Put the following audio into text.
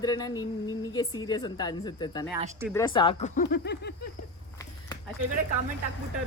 ನಿನಗೆ ಸೀರಿಯಸ್ ಅಂತ ಅನ್ಸುತ್ತೆ ತಾನೆ? ಅಷ್ಟಿದ್ರೆ ಸಾಕು. ಅಷ್ಟೊಳಗಡೆ ಕಾಮೆಂಟ್ ಹಾಕ್ಬಿಟ್ಟವ್ರೆ.